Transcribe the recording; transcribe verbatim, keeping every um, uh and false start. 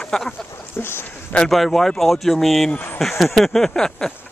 And by wipe out you mean...